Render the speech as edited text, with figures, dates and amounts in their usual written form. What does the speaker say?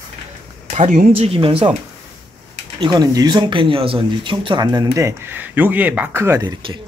발이 움직이면서 이거는 이제 유성펜이어서 이제 흉터가 안 나는데 여기에 마크가 돼 이렇게.